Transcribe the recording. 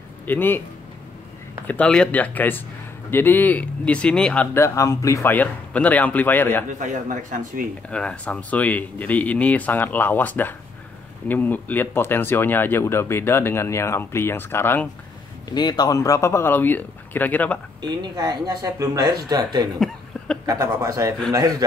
Ini kita lihat ya guys. Jadi di sini ada amplifier, bener ya amplifier ya? Amplifier merek Sansui. Nah, Sansui. Jadi ini sangat lawas dah. Ini lihat potensionya aja udah beda dengan yang ampli yang sekarang. Ini tahun berapa Pak kalau kira-kira Pak? Ini kayaknya saya belum lahir sudah ada ini. Kata bapak saya belum lahir sudah.